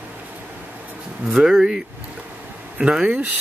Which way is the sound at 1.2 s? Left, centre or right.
Centre.